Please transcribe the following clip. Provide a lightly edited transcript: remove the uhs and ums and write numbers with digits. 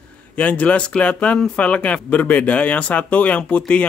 Yang jelas kelihatan velgnya berbeda, yang satu yang putih,